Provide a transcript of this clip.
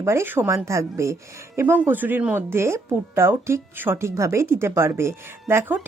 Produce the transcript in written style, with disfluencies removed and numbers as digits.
একেবারে সমান থাকবে এবং কচুরির মধ্যে পুরটাও ঠিক সঠিকভাবেই দিতে পারবে। দেখো।